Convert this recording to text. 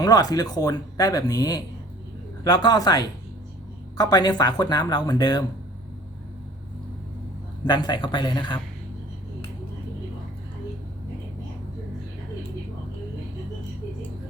หลอดซิลิโคนได้แบบนี้ เราก็เอาใส่ เข้าไปในฝาขวดน้ำเราเหมือนเดิม ดันใส่เข้าไปเลยนะครับ